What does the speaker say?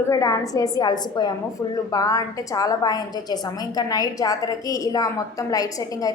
Dance వేసి అలసిపోయాము full. బాగా అంటే చాలా బాగా ఎంజాయ్ చేసాము. ఇంకా నైట్ జాతరకి ఇలా మొత్తం లైట్ సెట్టింగ్ అయితే.